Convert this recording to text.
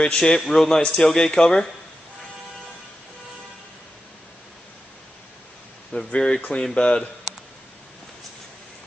Great shape, real nice tailgate cover. And a very clean bed.